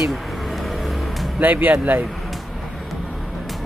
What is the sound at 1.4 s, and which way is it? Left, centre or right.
Speech, right.